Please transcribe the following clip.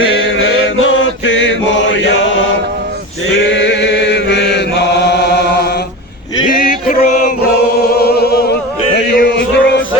Сивина ти моя, сивина, і кровою.